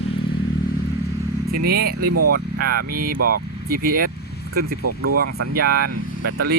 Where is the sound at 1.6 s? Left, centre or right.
Right.